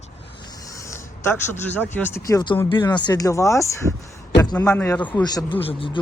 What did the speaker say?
Так що, друзяки, ось такий автомобіль у нас є для вас. Як на мене, я рахую, що дуже.